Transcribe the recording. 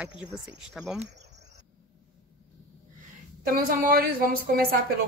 Like de vocês, tá bom? Então, meus amores, vamos começar pelo